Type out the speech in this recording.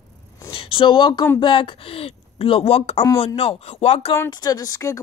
So welcome back. Welcome to the Skig.